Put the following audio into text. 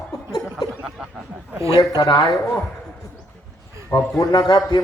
ผู้เฮ็ดกระไดโอ้ ขอบคุณนะครับที่